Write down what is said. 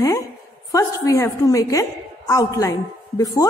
हैं। First we have to make an outline before.